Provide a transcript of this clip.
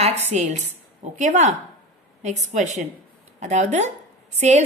Sales. ஓகேவா? Next question, அதாவது sales.